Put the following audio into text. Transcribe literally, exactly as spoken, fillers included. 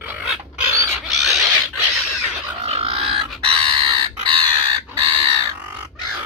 (no speech)